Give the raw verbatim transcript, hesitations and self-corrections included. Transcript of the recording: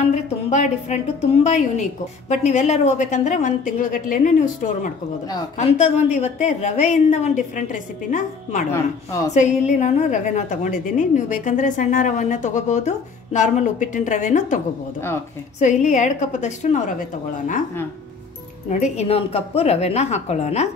ಅಂದ್ರೆ ತುಂಬಾ ಡಿಫ್ರೆಂಟು, ತುಂಬಾ ಯುನೀಕು. ಬಟ್ ನೀವೆಲ್ಲರೂ ಹೋಗ್ಬೇಕಂದ್ರೆ ಒಂದ್ ತಿಂಗಳಗಟ್ಲೆನೂ ನೀವು ಸ್ಟೋರ್ ಮಾಡ್ಕೋಬಹುದು. ಅಂತದೊಂದು ಇವತ್ತೇ ರವೆಯಿಂದ ಒಂದು ಡಿಫ್ರೆಂಟ್ ರೆಸಿಪಿನ ಮಾಡೋಣ. ಸೊ ಇಲ್ಲಿ ನಾನು ರವೆನ ತಗೊಂಡಿದ್ದೀನಿ. ನೀವು ಬೇಕಂದ್ರೆ ಸಣ್ಣ ರವೆನ ತಗೋಬಹುದು, ನಾರ್ಮಲ್ ಉಪ್ಪಿಟ್ಟಿನ ರವೆನೂ ತಗೋಬಹುದು. ಸೊ ಇಲ್ಲಿ ಎರಡು ಕಪ್ಪದಷ್ಟು ನಾವು ರವೆ ತಗೊಳ್ಳೋಣ. ನೋಡಿ, ಇನ್ನೊಂದು ಕಪ್ಪು ರವೆನ ಹಾಕೊಳ್ಳೋಣ.